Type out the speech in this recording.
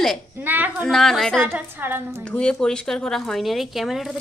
না, এখন না, এটা ছাড়ানো হয়নি, ধুয়ে পরিষ্কার করা হয়নি। আর এই ক্যামেরাটাতে।